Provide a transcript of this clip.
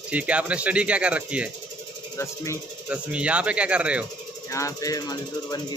ठीक है, आपने स्टडी क्या कर रखी है? 10वीं। 10वीं। यहाँ पे क्या कर रहे हो? यहाँ पे मजदूर बन के।